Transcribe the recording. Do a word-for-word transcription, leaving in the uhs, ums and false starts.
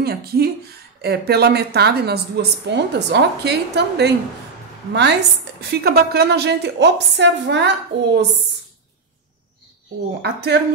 Aqui, é, pela metade nas duas pontas, ok também. Mas fica bacana a gente observar os, o, a terminação.